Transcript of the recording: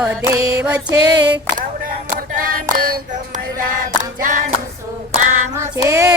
દેવ છે. આવડા મોટા નાથ મળ્યા, બીજાનું શું કામ છે?